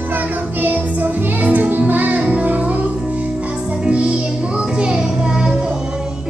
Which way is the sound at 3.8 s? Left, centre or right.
Right.